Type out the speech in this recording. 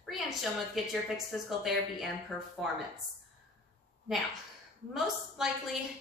Breanne Schilman with Get Your Fix Physical Therapy and Performance. Now, most likely